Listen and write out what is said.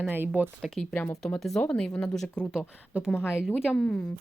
Неї бот такий прямо автоматизований, вона дуже круто допомагає людям.